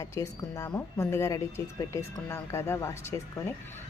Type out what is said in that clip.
చేసుకుందాము. ముందుగా రెడీ చేసి పెట్టేసుకున్నాం కదా వాష్ చేసుకొని.